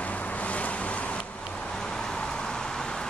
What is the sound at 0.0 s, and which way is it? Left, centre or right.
Vehicle, left.